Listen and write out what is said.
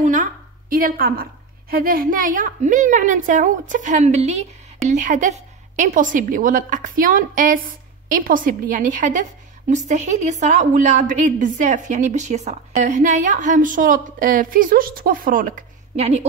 إلى القمر. هذا هنايا من المعنى نتاعو تفهم باللي الحدث imposible ولا l'acción es imposible، يعني حدث مستحيل يصرى ولا بعيد بزاف يعني باش يصرى. هنايا هام الشروط في زوج توفروا لك، يعني.